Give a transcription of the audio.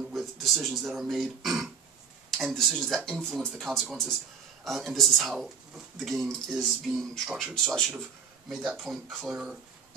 With decisions that are made and decisions that influence the consequences, and this is how the game is being structured. So I should have made that point clearer.